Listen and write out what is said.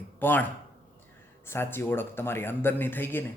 પણ સાચી ઓળખ તમારી અંદરની થઈ ગઈ ને.